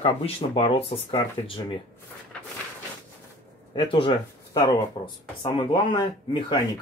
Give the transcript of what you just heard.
Обычно бороться с картриджами. Это уже второй вопрос. Самое главное — механика.